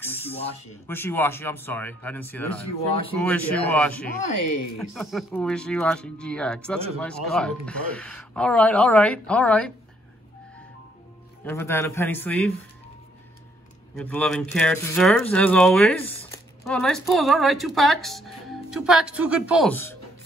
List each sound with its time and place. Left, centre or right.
0.8 s speech: centre
11.4 s speech: centre
13.9 s speech: centre